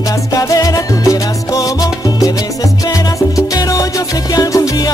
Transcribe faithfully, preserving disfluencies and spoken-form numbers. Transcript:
Las caderas, tuvieras como te desesperas, pero yo sé que algún día.